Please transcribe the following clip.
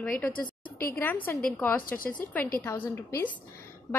Wait వచ్చేసి 50 grams and దీని cost వచ్చేసి 20,000 రూపీస్.